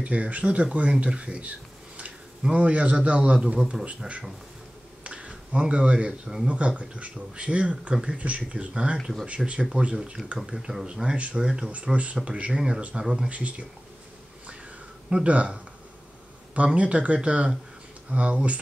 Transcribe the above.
Что такое интерфейс? Ну, я задал Ладу вопрос нашему. Он говорит, ну как это, что все компьютерщики знают и вообще все пользователи компьютеров знают, что это устройство сопряжения разнородных систем. Ну да, по мне так это устройство.